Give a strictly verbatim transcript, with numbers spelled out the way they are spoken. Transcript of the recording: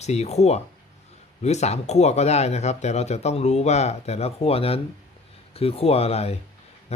สี่ขั้ว หรือ สาม ขั้วก็ได้นะครับ แต่เราจะต้องรู้ว่าแต่ละขั้วนั้น คือขั้วอะไร